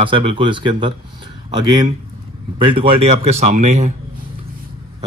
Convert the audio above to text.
है बिल्कुल इसके अंदर। Again build quality आपके सामने है।